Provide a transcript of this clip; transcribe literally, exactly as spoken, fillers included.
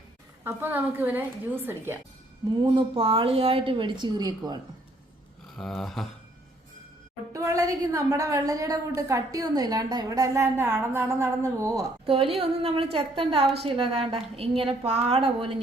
അപ്പൊ നമുക്ക് ഇവനെ ജ്യൂസ് അടിക്കാം. മൂന്ന് പാളിയായിട്ട് വെടിച്ചു കീറിയേക്കുവാണ്. ആഹാ. ഒട്ടുവെള്ളരിക്ക് നമ്മുടെ വെള്ളരിയുടെ കൂട്ട് കട്ടിയൊന്നും ഇല്ലാണ്ട ഇവിടെ എല്ലാം എന്റെ അടന്നട നടന്ന് പോവാ. തൊലിയൊന്നും നമ്മൾ ചെത്തേണ്ട ആവശ്യമില്ല. അതാണ്ട ഇങ്ങനെ പാട പോലെ.